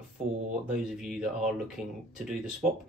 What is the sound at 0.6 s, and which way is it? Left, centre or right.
Speech, centre.